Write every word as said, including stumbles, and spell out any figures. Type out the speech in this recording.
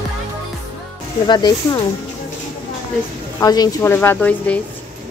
Vou levar desse não. Desse. Ó, gente, vou levar dois desses.